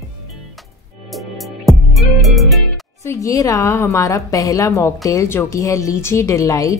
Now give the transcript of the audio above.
तो ये रहा हमारा पहला मॉकटेल जो कि है लीची डिलाइट।